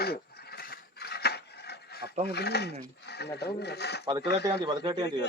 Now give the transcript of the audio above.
അപ്പം പതുക്കെ തട്ടിയാ മതി, പതുക്കെ തട്ടിയാ മതി.